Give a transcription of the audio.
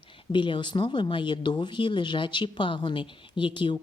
Біля основи має довгі лежачі пагони, які